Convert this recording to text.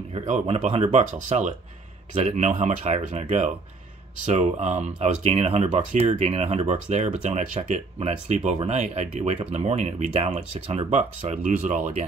Oh, it went up $100, I'll sell it, because I didn't know how much higher it was going to go. So I was gaining $100 here, gaining $100 there, but then when I check it, when I'd sleep overnight, I'd wake up in the morning, it'd be down like $600, so I'd lose it all again.